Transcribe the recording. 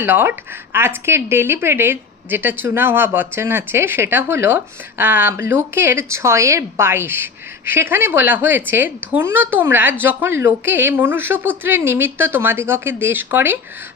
Lord. আজকের daily ব্রেডে যেটা চুনা হওয়া বচন আছে সেটা হলো লূকের 6:22। সেখানে বলা হয়েছে, ধন্য তোমরা যখন লোকে মনুষ্যপুত্রের নিমিত্ত তোমাদিগকে দ্বেষ করে।